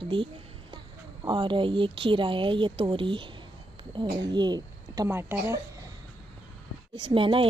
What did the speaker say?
दी। और ये खीरा है, ये तोरी, ये टमाटर है। इसमें ना।